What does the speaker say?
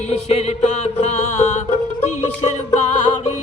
কিসের টাকা, কিসের বাড়ি?